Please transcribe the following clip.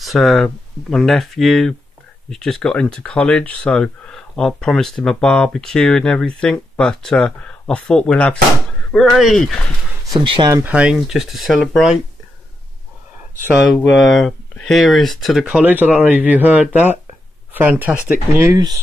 My nephew, he's just got into college, so I promised him a barbecue and everything, but I thought we'll have some, hooray, some champagne just to celebrate. So here is to the college. I don't know if you heard that. Fantastic news.